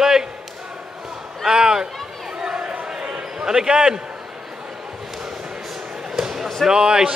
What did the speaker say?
Out. And again. Nice.